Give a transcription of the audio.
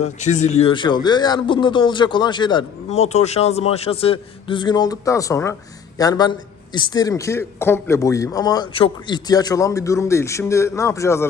Çiziliyor, şey oluyor. Yani bunda da olacak olan şeyler. Motor, şanzıman, şasi düzgün olduktan sonra yani ben isterim ki komple boyayayım ama çok ihtiyaç olan bir durum değil. Şimdi ne yapacağız?